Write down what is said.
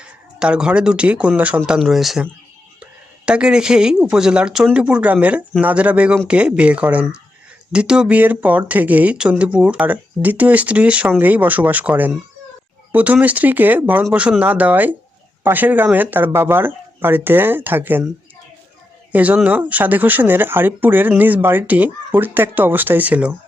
তার ঘরে দুটি কন্যা সন্তান রয়েছে। তাকে রেখেই উপজেলার চণ্ডীপুর গ্রামের নাজেরা বেগমকে বিয়ে করেন। দ্বিতীয় বিয়ের পর থেকেই চণ্ডীপুর তার দ্বিতীয় স্ত্রীর সঙ্গেই বসবাস করেন। প্রথম স্ত্রীকে ভরণপোষণ না দেওয়ায় পাশের গ্রামে তার বাবার বাড়িতে থাকেন। এজন্য সাদেক হোসেনের আরিফপুরের নিজ বাড়িটি পরিত্যক্ত অবস্থায় ছিল।